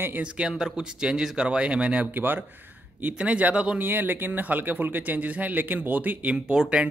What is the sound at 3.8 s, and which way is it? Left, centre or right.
A man's voice, right.